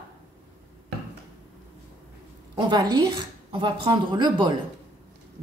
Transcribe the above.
On va lire, on va prendre le bol.